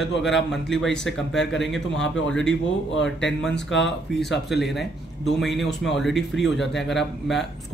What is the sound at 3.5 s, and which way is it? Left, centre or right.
Speech, left.